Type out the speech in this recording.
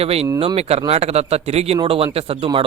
ಇನ್ನೊಮ್ಮೆ ಕರ್ನಾಟಕದತ್ತ ತಿರುಗಿ ನೋಡುವಂತೆ ಸದ್ದು.